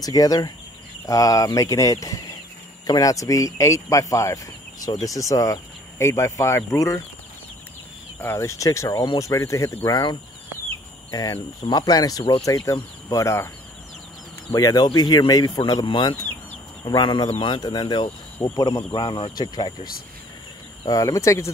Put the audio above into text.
Together, making it coming out to be 8 by 5. So this is a 8 by 5 brooder. These chicks are almost ready to hit the ground, and so my plan is to rotate them, but yeah, they'll be here maybe for another month, around another month, and then we'll put them on the ground on our chick tractors. Let me take you to